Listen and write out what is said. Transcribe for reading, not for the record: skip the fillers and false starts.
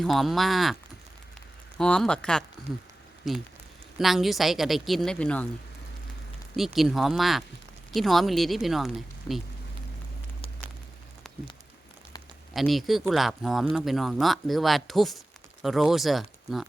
หอมมาก หอมบักคัก นี่ นั่งอยู่ไสก็ได้กลิ่นเลยพี่น้อง นี่ นี่กลิ่นหอมมาก กลิ่นหอมอีหลีเด้พี่น้องนี่ นี่ อันนี้คือกุหลาบหอมเนาะพี่น้องเนาะ หรือว่า Duftrose เนาะ